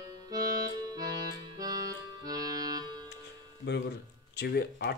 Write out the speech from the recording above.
बरोबर. જેવી.